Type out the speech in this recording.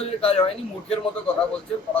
কাজ হয়নি, মূর্খের মতো কথা বলছে।